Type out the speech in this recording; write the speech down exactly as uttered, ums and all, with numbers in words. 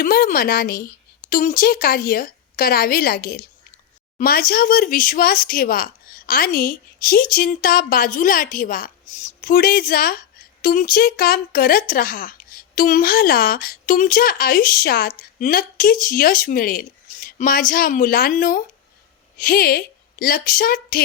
निर्मळ मनाने तुमचे कार्य करावे लागेल. माझ्यावर विश्वास ठेवा आणि ही चिंता बाजूला ठेवा. पुढे जा, तुमचे काम करत राहा. तुम्हाला तुमच्या आयुष्यात नक्कीच यश मिळेल. माझ्या मुलांनो, हे लक्षात ठेवा.